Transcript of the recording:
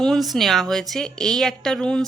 Runes নেওয়া হয়েছে। এই একটা রুনস।